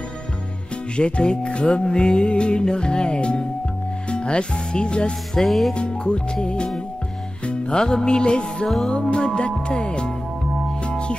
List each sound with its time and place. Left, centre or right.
0.9 s music: left
1.8 s music: left
5.4 s music: centre
5.8 s music: left
7.7 s music: left